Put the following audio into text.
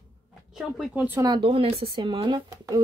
Shampoo e condicionador nessa semana. Eu